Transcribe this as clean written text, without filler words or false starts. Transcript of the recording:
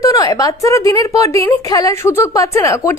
নয়, বাচ্চারা দিনের পর দিন খেলার সুযোগ পাচ্ছে না।